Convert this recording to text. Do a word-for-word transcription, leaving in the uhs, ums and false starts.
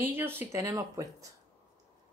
Anillo si tenemos puesto.